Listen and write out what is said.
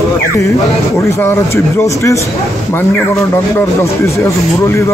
ଓଡ଼ିଶାର chief justice ମାନ୍ୟବର doctor justice S Muralidhar.